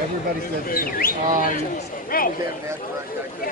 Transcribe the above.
Everybody says, You haven't had the right guy.